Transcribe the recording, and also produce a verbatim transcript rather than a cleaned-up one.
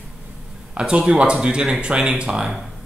I told you what to do during training time.